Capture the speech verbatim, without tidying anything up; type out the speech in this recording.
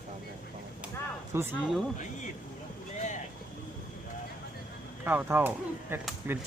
สูสีอยู่ เก้าเท่าเอ็กเรน